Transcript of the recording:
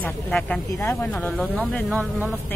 La cantidad, bueno, los nombres no los tengo.